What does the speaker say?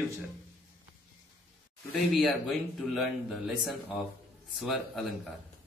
Future. Today we are going to learn the lesson of Swar Alankar.